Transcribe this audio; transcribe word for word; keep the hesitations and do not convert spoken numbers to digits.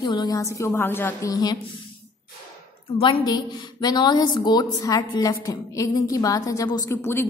कि वो लोग यहाँ से क्यों भाग जाती हैं। One day when all his goats had left him, एक दिन की बात है जब उसकी पूरी।